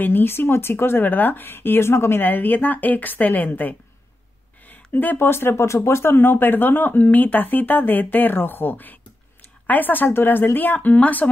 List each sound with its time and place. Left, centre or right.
0.0 s speech: left
4.6 s a sound: left
5.1 s speech: left